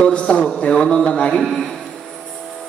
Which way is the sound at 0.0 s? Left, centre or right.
Left.